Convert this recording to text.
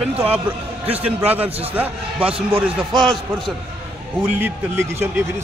To our Christian brother and sister, Bah Sanbor is the first person who will lead the delegation if it is.